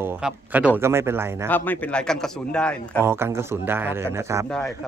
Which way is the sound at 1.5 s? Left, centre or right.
Centre.